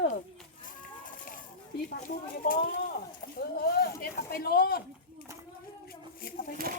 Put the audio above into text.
มีผักบุ้งอยู่บ่ เออ เก็บเอาไปโลด เก็บเอาไปโล